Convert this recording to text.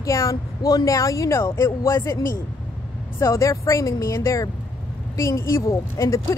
Gown, well, now you know it wasn't me. So they're framing me and they're being evil and they're putting